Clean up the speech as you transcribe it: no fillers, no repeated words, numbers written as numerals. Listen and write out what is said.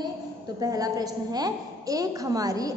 तो पहला प्रश्न है, एक हमारी।